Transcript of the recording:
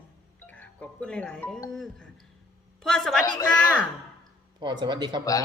ค่ะ ขอบคุณหลายๆ เด้อค่ะ พ่อสวัสดีค่ะ พ่อสวัสดีครับผม